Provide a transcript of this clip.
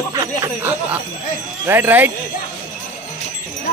Right right.